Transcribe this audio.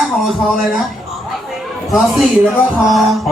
ของเราทออะไรนะ ทอสี่แล้วก็ทอ